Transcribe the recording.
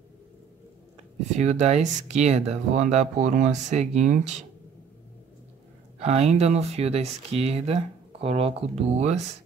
Fio da esquerda, vou andar por uma seguinte. Ainda no fio da esquerda, coloco duas.